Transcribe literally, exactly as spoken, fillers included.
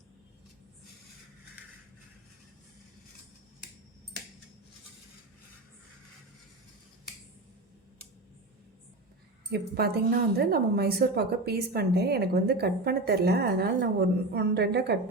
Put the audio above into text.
இப்போ பார்த்திங்கன்னா வந்து நம்ம மைசூர் பாக்கை பீஸ் பண்ணிட்டேன். எனக்கு வந்து கட் பண்ண தெரில, அதனால் நான் ஒன் ஒன்று ரெண்டாக கட்.